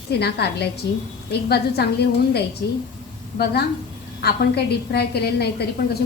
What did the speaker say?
ना कारल्याची एक बाजू चांगली होऊन द्यायची. बघा, आपण काही डीप फ्राय केलेलं नाही तरी पण कशी.